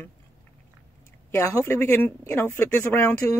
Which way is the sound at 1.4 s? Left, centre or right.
Left.